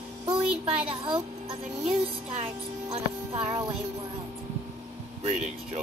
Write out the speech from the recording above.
Buoyed by the hope of a new start on a faraway world. Greetings,